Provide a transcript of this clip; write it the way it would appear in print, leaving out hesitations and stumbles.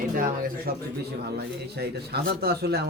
এটা আমার কাছে সবচেয়ে বেশি ভালো লাগে এই শাড়িটা। সাদা তো আসলে।